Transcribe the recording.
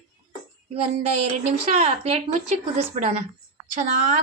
ಒಂದು 2 ನಿಮಿಷ ಪ್ಲೇಟ್ ಮುಚ್ಚಿ ಕುದಿಸ್ಬಿಡೋಣ ಚೆನ್ನಾಗಿ.